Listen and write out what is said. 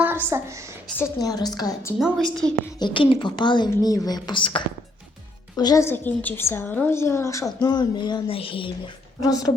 Старса. Сьогодні я розкажу ті новості, які не попали в мій випуск. Вже закінчився розіграш 1 мільйона гемів.